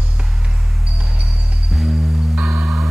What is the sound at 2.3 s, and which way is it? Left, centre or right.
Music, right.